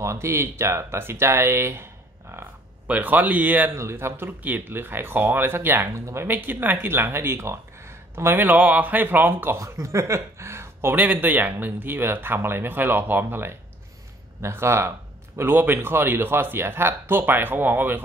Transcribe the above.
ก่อนที่จะตัดสินใจ เปิดคอร์สเรียนหรือทำธุรกิจหรือขายของอะไรสักอย่างหนึ่งทำไมไม่คิดหน้าคิดหลังให้ดีก่อน ทำไมไม่รอให้พร้อมก่อน ผมได้เป็นตัวอย่างหนึ่งที่เวลาทำอะไรไม่ค่อยรอพร้อมเท่าไหร่ นะก็ไม่รู้ว่าเป็นข้อดีหรือข้อเสีย ถ้าทั่วไปเขามองว่าเป็น